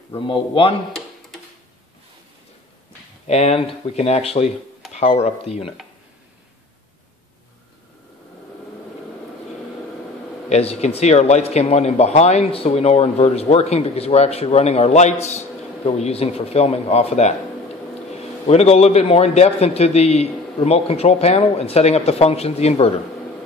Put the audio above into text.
Remote 1, and we can actually power up the unit. As you can see, our lights came on in behind, so we know our inverter's working because we're actually running our lights that we're using for filming off of that. We're going to go a little bit more in depth into the remote control panel and setting up the functions of the inverter.